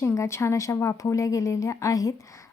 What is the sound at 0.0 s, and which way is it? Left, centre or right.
Speech, left.